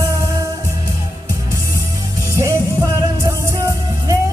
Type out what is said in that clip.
새파란 청춘.